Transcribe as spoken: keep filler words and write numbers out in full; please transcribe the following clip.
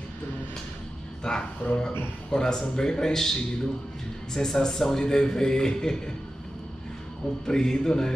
Tá, o coração bem preenchido, sensação de dever cumprido, né?